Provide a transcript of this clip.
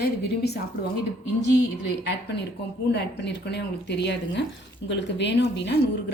இது விரும்பி சாப்பிடுவாங்க. இது இஞ்சி இதில் ஆட் பண்ணியிருக்கோம், பூண்டு ஆட் பண்ணியிருக்கோன்னே அவங்களுக்கு தெரியாதுங்க. உங்களுக்கு வேணும் அப்படின்னா 100 கிராம்.